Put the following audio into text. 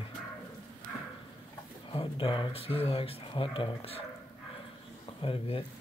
Hot dogs. He likes the hot dogs quite a bit.